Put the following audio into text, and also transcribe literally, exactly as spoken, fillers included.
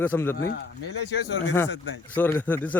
समजत नाही. मेल्याशिवाय स्वर्ग दिसत नाही. स्वर्ग दिसत.